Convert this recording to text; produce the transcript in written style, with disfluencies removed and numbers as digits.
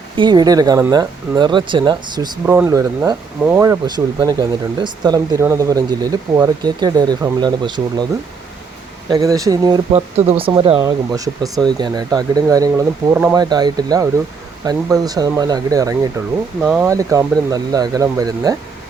ഈ വീഡിയോയിൽ കാണുന്ന നിറച്ചന സ്വിസ് ബ്രൗണിൽ വരുന്ന മോഴ പശു വിൽപ്പനയ്ക്ക് വന്നിട്ടുണ്ട്. സ്ഥലം തിരുവനന്തപുരം ജില്ലയിൽ പൂവാറ് KK diary ഫാമിലാണ് പശു ഉള്ളത്. ഏകദേശം ഇനി ഒരു 10 ദിവസം വരെ ആകും പശു പ്രസവിക്കാനായിട്ട്. അകിടും കാര്യങ്ങളൊന്നും പൂർണ്ണമായിട്ടായിട്ടില്ല. ഒരു 50% അകിട് ഇറങ്ങിയിട്ടുള്ളൂ. 4 കാമ്പിനും നല്ല അകലം വരുന്ന.